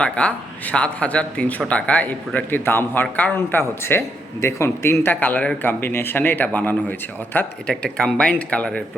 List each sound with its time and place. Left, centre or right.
0.0 s speech: left
3.3 s a man's voice: left
5.2 s speech: left
7.7 s speech: centre